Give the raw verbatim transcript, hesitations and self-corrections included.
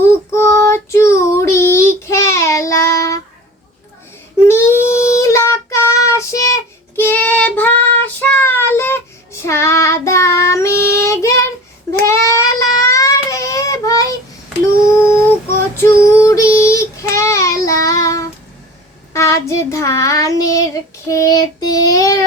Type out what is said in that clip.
লুকোচুরি খেলা। নীল আকাশে কে ভাসালে সাদা মেঘের ভেলা রে ভাই, লুকোচুরি খেলা। আজ ধানের খেতে।